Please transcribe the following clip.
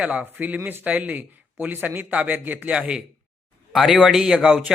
त्याला फिल्मी स्टाईलने पोलिसांनी ताब्यात घेतले आहे. आरेवाडी या गावच्या.